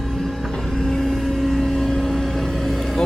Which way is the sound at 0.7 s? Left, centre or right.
Centre.